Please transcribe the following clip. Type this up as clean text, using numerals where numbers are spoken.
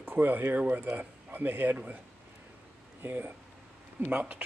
Coil here where on the head with you mount the